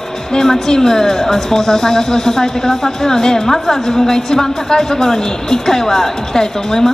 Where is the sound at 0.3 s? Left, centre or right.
Centre.